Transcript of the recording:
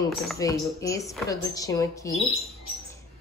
Veio esse produtinho aqui.